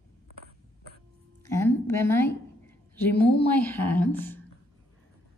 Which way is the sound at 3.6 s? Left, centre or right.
Centre.